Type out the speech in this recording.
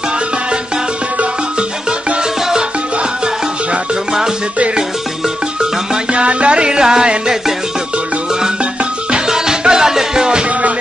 Shatu masitiri mtini, namanya ndarira ende ze mzukulu wangu. Kalale peoni mwene.